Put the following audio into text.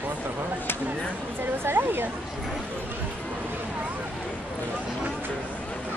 Ça va? Vous allez au soleil?